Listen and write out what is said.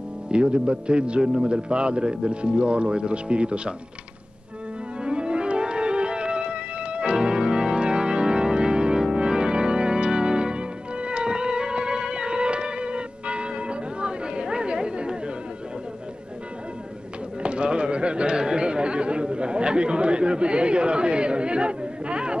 Io ti battezzo in nome del Padre, del Figliuolo e dello Spirito Santo.